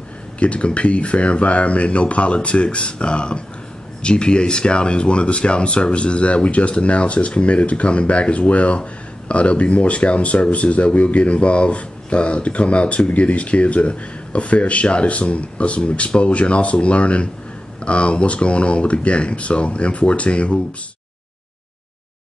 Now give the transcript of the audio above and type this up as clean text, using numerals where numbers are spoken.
Get to compete, fair environment, no politics. GPA Scouting is one of the scouting services that we just announced has committed to coming back as well. There'll be more scouting services that we'll get involved to come out to get these kids a fair shot at some exposure and also learning what's going on with the game. So M14 Hoops.